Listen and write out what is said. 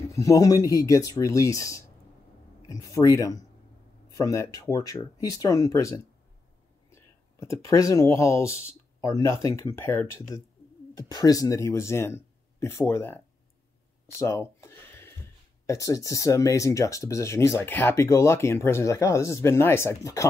Moment he gets release and freedom from that torture, he's thrown in prison. But the prison walls are nothing compared to the prison that he was in before that. So it's this amazing juxtaposition. He's like happy-go-lucky in prison. He's like, oh, this has been nice. I've come